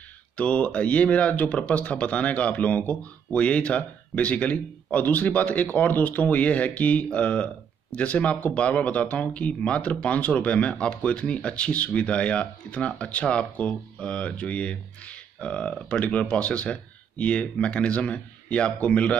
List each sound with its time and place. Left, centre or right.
0.4 s speech: left